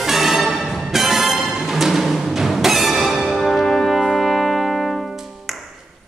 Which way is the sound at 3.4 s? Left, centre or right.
Centre.